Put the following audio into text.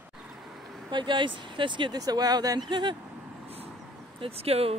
Right guys, let's give this a whirl then. Let's go.